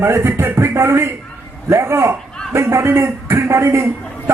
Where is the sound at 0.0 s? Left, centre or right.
Right.